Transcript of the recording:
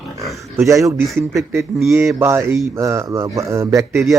তো যাই হোক, ডিসইনফেক্টেড নিয়ে বা এই ব্যাকটেরিয়া।